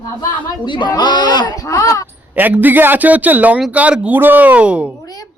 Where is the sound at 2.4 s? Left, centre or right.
Right.